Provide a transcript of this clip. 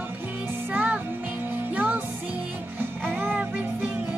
Piece of me, you'll see everything.